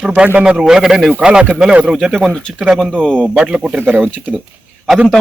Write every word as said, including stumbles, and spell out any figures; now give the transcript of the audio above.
Brand ಅನ್ನೋದ್ರ ಒಳಗಡೆ ನೀವು ಕಾಳು ಹಾಕಿದ್ಮೇಲೆ ಅದ್ರ ಜೊತೆಗೆ ಒಂದು ಚಿಕ್ಕದಾಗಿ ಒಂದು ಬಾಟ್ಲು ಕೊಟ್ಟಿರ್ತಾರೆ, ಒಂದು ಚಿಕ್ಕದು. ಅದನ್ನ.